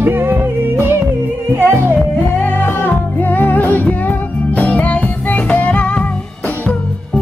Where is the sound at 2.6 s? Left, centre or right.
Left.